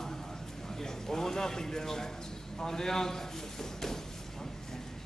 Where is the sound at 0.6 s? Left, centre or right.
Centre.